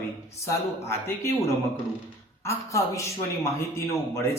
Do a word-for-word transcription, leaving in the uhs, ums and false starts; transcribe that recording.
સાલું, આ તે કેવું રમકડું? આખા વિશ્વની માહિતીનો મળે.